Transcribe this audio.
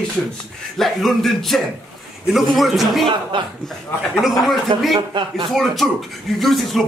Like London Jen. In other words to me, it's all a joke. You use this.